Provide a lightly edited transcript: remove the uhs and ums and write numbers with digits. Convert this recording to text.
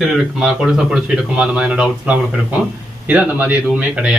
இருக்குமா, கொலுசை பிடிச்சி இருக்குமா, அந்த மாதிரியான டவுட்ஸ்லாம் உங்களுக்கு இருக்கும். இது அந்த மாதிரி எதுவுமே கிடையாது.